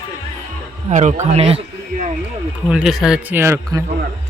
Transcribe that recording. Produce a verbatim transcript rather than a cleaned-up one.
আর ওখানে ফুল দিয়ে সাজাচ্ছে, আর ওখানে।